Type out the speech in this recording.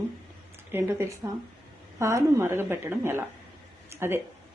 ఏంటో తెలుసా? పాలు మరగబెట్టడం ఎలా? అదే.